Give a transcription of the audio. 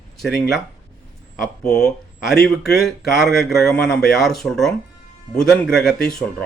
சரிங்களா? அப்போது அறிவுக்கு காரக கிரகமாக நம்ம யார் சொல்கிறோம்? புதன் கிரகத்தை சொல்கிறோம்.